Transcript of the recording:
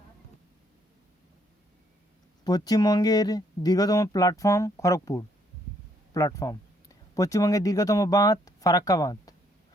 পশ্চিমবঙ্গের দীর্ঘতম platform Kharagpur platform. পশ্চিমবঙ্গের দীর্ঘতম বাঁধ ফারাক্কা বাঁধ।